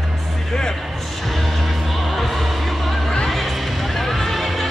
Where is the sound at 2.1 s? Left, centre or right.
Centre.